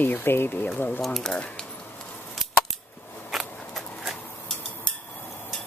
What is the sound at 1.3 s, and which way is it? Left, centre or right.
Speech, centre.